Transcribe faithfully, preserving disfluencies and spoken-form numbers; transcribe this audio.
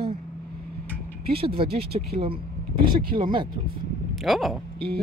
Pisze dwadzieścia kilo, pisze kilometrów. O! I